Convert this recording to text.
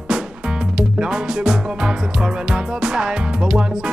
Now she will come asking for another blind, but once.